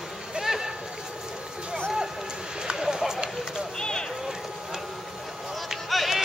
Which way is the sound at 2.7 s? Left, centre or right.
Centre.